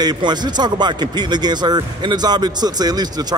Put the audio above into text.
Points. Just talk about competing against her and the job it took to at least to try.